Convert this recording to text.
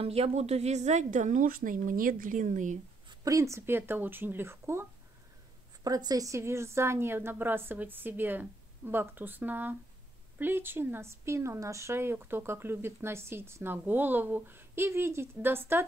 Я буду вязать до нужной мне длины. В принципе, это очень легко. В процессе вязания набрасывать себе бактус на плечи, на спину, на шею, кто как любит носить, на голову, и видеть.